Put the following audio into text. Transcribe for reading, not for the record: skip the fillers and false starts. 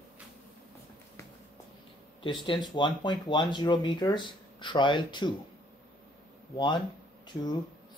Distance 1.10 meters, trial 2. 1, 2,